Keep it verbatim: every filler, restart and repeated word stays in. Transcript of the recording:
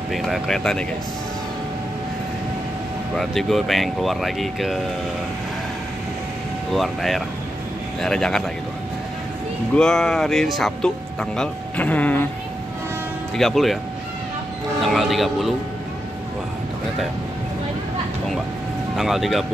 Samping rel kereta nih guys. Berarti gue pengen keluar lagi ke luar daerah, daerah Jakarta gitu kan. Gue hari ini Sabtu tanggal tiga puluh ya. Tanggal tiga puluh. Wah, ada kereta ya? Oh enggak. Tanggal tiga puluh.